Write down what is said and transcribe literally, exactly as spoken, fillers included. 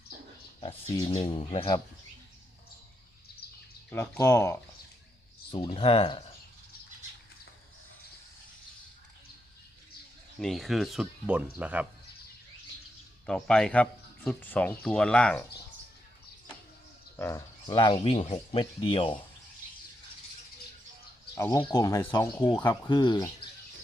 สี่หนึ่งนะครับ แล้วก็ ศูนย์ห้า นี่คือชุดบนนะครับ ต่อไปครับชุด สอง ตัวล่าง อ่าล่างวิ่ง หก เม็ดเดียว เอาวงกลมให้ สอง คู่ครับคือ